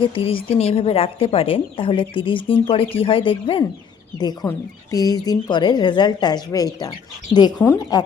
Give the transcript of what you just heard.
30 দিন এইভাবে রাখতে পারেন, তাহলে 30 দিন পরে কি হয় দেখবেন? দেখুন, 30 দিন পরে রেজাল্ট আসবে এটা। দেখুন।